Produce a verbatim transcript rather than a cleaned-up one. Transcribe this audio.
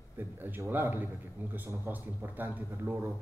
Per agevolarli, perché comunque sono costi importanti per loro.